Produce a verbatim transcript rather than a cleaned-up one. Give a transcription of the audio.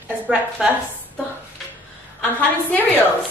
As breakfast, I'm having cereals.